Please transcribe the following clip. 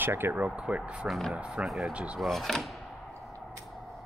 Check it real quick from the front edge as well.